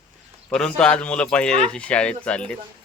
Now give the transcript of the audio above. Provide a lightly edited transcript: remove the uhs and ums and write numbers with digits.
परंतु आज मुलं पहिल्या दिवशी शाळेत चाललेत.